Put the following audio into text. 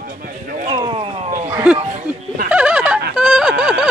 Oh.